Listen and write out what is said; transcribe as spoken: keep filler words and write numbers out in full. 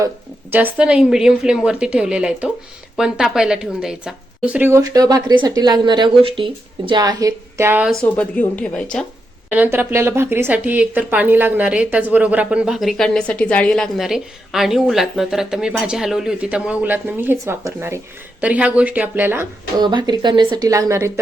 जास्त नाही, मीडियम फ्लेमवरती ठेवलेला आहे तो, पण तापायला ठेवून द्यायचा. दुसरी गोष्ट, भाकरीसाठी लागणाऱ्या गोष्टी ज्या आहेत त्या सोबत घेऊन ठेवायच्या. त्यानंतर आपल्याला भाकरीसाठी एकतर पाणी लागणार आहे, त्याचबरोबर आपण भाकरी काढण्यासाठी जाळी लागणार आहे आणि उलातनं. तर आता मी भाजी हलवली होती, त्यामुळे उलातनं मी हेच वापरणार आहे. तर ह्या गोष्टी आपल्याला भाकरी करण्यासाठी लागणार आहेत.